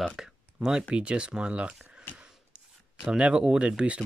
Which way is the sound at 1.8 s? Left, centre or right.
Centre.